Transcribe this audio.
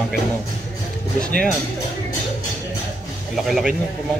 Pamangkin mo. Ubus niya yan. Laki-laki nun.